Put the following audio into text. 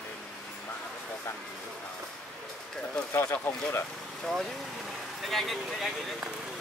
Nên mã vẫn có căn lúc nào. Cho không tốt à? Cho chứ. Nhanh nhanh.